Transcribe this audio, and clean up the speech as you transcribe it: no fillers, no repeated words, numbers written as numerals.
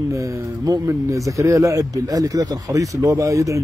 مؤمن زكريا لاعب الأهلي كده كان حريص اللي هو بقى يدعم.